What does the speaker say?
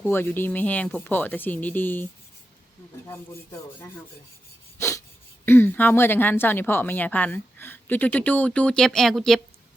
ครัวอยู่ดีมีแฮง พบพ้อแต่สิ่งดีๆ เฮาก็ทำบุญต่อนะ เฮาก็เลย เฮาเมือจังหันเช้านี้พ้อแม่ใหญ่พันธุ์ จู จู จู จู จู เจ็บแอว กูเจ็บ